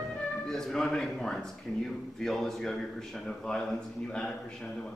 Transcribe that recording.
As we don't have any horns, can you, violas, you have your crescendo, violins, can you add a crescendo?